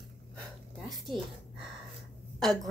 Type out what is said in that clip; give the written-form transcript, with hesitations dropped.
Dusty. A